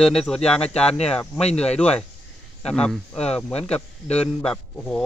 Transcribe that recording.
ดินในสวนยางอาจารย์เนี่ยไม่เหนื่อยด้วย นะครับเหมือนกับเดินแบบโอ้โห